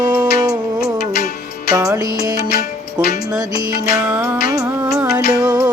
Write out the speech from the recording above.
കാളിയനെ കൊന്നതിനാലോ.